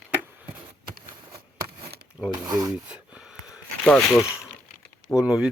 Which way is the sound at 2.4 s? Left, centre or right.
Right.